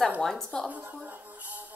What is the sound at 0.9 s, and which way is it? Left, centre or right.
Music, right.